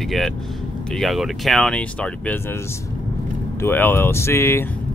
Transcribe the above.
You gotta go to county, start a business, do a LLC.